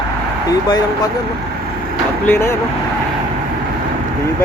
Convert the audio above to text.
Tibay ng kwan yan, no? Kable na yan, no? Tibay.